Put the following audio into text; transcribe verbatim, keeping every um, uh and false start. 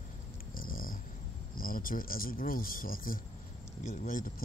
And, uh, monitor it as it grows so I can get it ready to plant.